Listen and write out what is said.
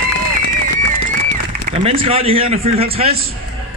Da menneskerettighederne fyldte 50,